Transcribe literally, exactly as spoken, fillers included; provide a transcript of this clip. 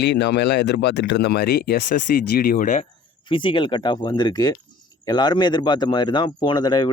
நாம் எல்லாம் எதிர்பார்த்துட்டு இருந்த மாதிரி எஸ்எஸ்சி ஜிடியோட physical cut off வந்திருக்கு. எல்லாருமே எதிர்பார்த்த மாதிரி தான். போன தடவை.